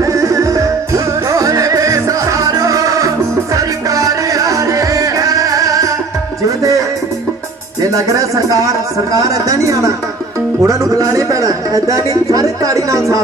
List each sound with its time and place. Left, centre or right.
0.0 s music: right
7.8 s speech: right